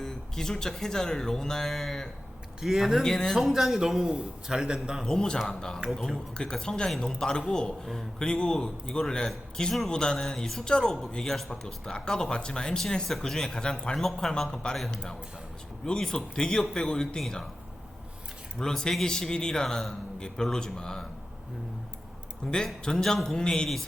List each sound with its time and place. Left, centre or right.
0.0 s a man's voice: centre
2.6 s speech: centre
3.0 s a man's voice: centre
3.3 s a man's voice: centre
5.0 s a man's voice: centre
5.9 s speech: centre
6.3 s a man's voice: centre
15.9 s a man's voice: centre
18.6 s a man's voice: centre
22.4 s a man's voice: centre